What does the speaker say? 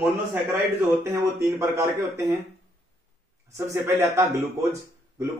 Monosaccharide जो होते हैं वो तीन प्रकार के होते हैं। सबसे पहले आता है ग्लूकोज।